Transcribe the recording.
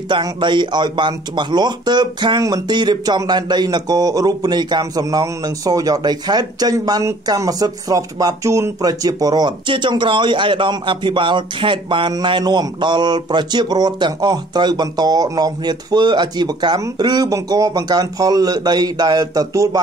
តាំងដីឲ្យបានច្បាស់លាស់ ទើបខាងមន្ទីររៀបចំដែនដីនគររូបនីយកម្មសំណង់និងសុរិយោដីខេត្តចេញបានកម្មសិទ្ធិស្របច្បាប់ជូនប្រជាពលរដ្ឋ។ ជាចុងក្រោយ ឯកឧត្តមអភិបាលខេត្តបានណែនាំដល់ប្រជាពលរដ្ឋទាំងអស់ត្រូវបន្តនាំគ្នាធ្វើអាជីវកម្មឬបង្កបង្កើនផលលើដីដែលទទួលបាន។